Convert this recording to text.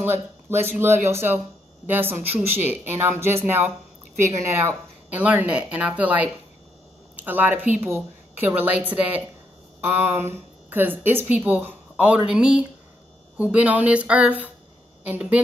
Unless you love yourself, that's some true shit. And I'm just now figuring that out and learning that. And I feel like a lot of people can relate to that. Because it's people older than me who've been on this earth and been